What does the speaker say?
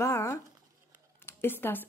Zwar ist das